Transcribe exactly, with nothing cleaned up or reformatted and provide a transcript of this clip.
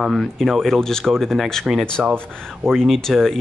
Um, you know, it'll just go to the next screen itself, or you need to, you